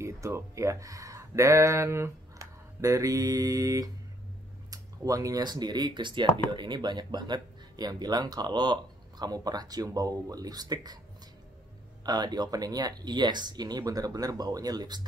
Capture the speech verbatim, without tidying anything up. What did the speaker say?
Gitu ya. Dan dari wanginya sendiri, Christian Dior ini banyak banget yang bilang kalau kamu pernah cium bau lipstick uh, di openingnya, yes, ini bener-bener baunya lipstick.